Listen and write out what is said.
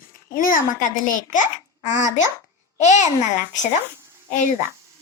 ഇനി നമുക്കതിലേക്ക് ആദ്യം എ എന്നുള്ള അക്ഷരം എഴുതാം.